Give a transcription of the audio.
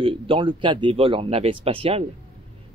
Dans le cas des vols en navette spatiale,